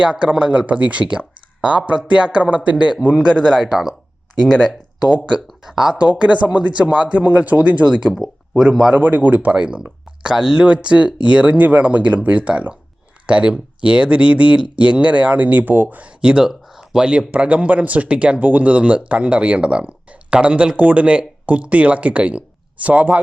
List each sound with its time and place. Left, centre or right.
0.0 s speech: right
3.6 s speech: centre
5.7 s speech: centre
6.0 s speech: right
16.2 s speech: centre
16.5 s a sound: centre
17.3 s speech: right